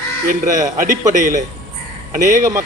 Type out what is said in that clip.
என்ற அடிப்படையில் அநேக.